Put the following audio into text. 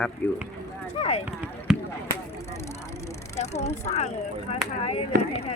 อยู่ ใช่ แต่โครงสร้างเนี่ยคล้ายๆเรือไททา